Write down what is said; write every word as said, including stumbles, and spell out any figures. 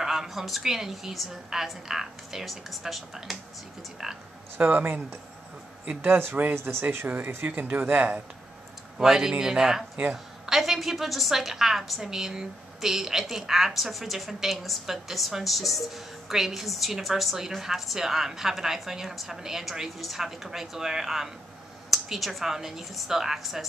Um, home screen, and you can use it as an app. There's like a special button, so you could do that. So, I mean, it does raise this issue. If you can do that, why, why do you need an app? app? Yeah. I think people just like apps. I mean, they. I think apps are for different things, but this one's just great because it's universal. You don't have to um, have an iPhone, you don't have to have an Android. You can just have like a regular um, feature phone, and you can still access.